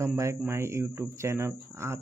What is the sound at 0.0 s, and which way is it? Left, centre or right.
Speech, right.